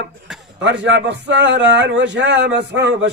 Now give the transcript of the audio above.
ترجع بخسارة الوجهة مسحوبة.